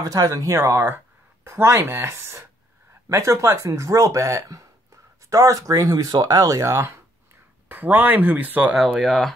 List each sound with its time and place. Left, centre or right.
0.0 s speech: right
6.6 s speech: right
7.6 s speech: right
9.0 s speech: centre